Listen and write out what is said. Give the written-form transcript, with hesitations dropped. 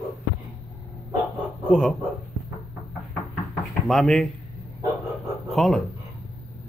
不好。妈咪，call.